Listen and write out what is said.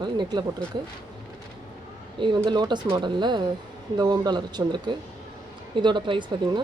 நெக்கில் போட்டிருக்கு. இது வந்து லோட்டஸ் மாடலில் இந்த ஓம் டாலர் வச்சு வந்திருக்கு. இதோட ப்ரைஸ் பார்த்திங்கன்னா.